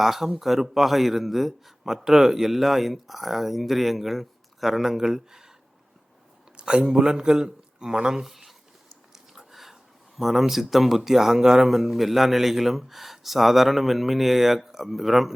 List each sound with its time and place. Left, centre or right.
0.0 s speech: centre
6.6 s speech: right
8.2 s speech: centre
9.1 s a sound: centre
10.2 s speech: centre